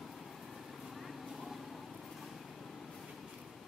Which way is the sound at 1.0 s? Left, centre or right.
Centre.